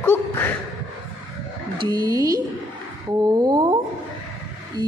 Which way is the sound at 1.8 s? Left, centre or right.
Centre.